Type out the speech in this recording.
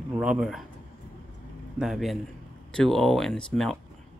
Rubber that have been too old and it's melt.